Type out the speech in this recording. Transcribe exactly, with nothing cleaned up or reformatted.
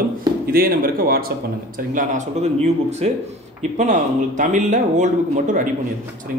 இதே நம்பருக்கு வாட்ஸ்அப் பண்ணுங்கள், சரிங்களா? நான் சொல்கிறது நியூ புக்ஸு. இப்போ நான் உங்களுக்கு தமிழில் ஓல்டு புக் மட்டும் ரெடி பண்ணியிருக்கேன், சரிங்களா?